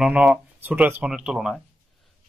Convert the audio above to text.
অন্যান্য ছোট ফোনের তুলনায়।